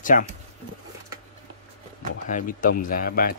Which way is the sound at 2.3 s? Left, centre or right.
Left.